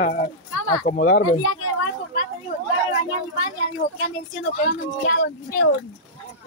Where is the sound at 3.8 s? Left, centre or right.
Left.